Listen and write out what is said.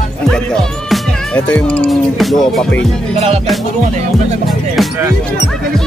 Ang ganda oh. Ito yung Blue Opa Pale.